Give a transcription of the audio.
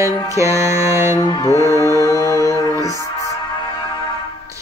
Can boast.